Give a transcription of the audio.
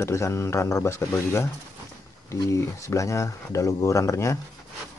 Ada tulisan Runner Basketball juga. Di sebelahnya ada logo runnernya.